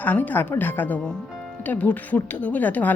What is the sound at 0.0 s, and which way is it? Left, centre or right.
A woman's voice, left.